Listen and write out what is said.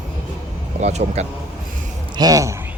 รอชมกัน แฮ่